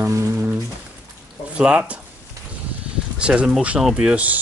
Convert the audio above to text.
Flat. It says emotional abuse.